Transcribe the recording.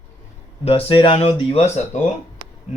દશેરાનો દિવસ હતો.